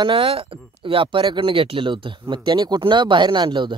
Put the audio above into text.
व्यापाऱ्याकडनं घेतलेलं होतं, मग त्यांनी कुठनं बाहेर आणलं होतं?